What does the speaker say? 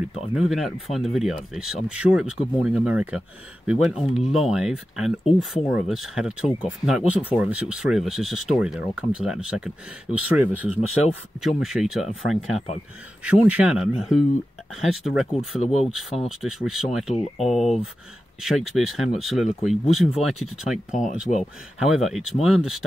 But I've never been able to find the video of this. I'm sure it was Good Morning America. We went on live and all four of us had a talk off. No, it wasn't four of us, it was three of us. There's a story there. I'll come to that in a second. It was three of us. It was myself, John Moschitta and Frank Capo. Sean Shannon, who has the record for the world's fastest recital of Shakespeare's Hamlet soliloquy, was invited to take part as well. However, it's my understanding